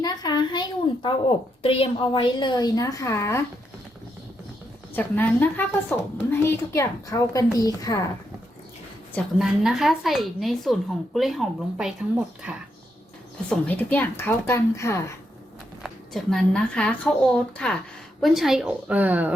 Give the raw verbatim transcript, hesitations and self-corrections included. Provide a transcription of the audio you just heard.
นะคะให้อุ่นเตาอบเตรียมเอาไว้เลยนะคะ จากนั้นนะคะผสมให้ทุกอย่างเข้ากันดีค่ะ จากนั้นนะคะใส่ในส่วนของกล้วยหอมลงไปทั้งหมดค่ะ ผสมให้ทุกอย่างเข้ากันค่ะ จากนั้นนะคะข้าวโอ๊ตค่ะเปิ้ลใช้เอ่อ